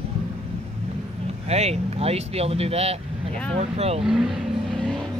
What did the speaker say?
Hey, I used to be able to do that in a Ford Pro.